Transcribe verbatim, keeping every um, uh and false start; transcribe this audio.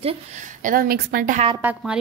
ஏதாவது மிக்ஸ் பண்ணிட்டு hair pack மாதிரி.